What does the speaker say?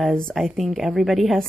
I think everybody has